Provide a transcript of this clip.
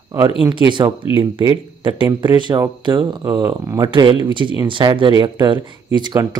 Or in case of limpet, the temperature of the material which is inside the reactor is controlled.